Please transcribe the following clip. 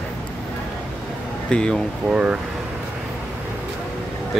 Ito yung 4. Ito.